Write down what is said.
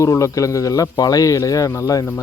உருளைக்கிழங்குகளில் பழைய இலையை நல்லா இந்த மாதிரி.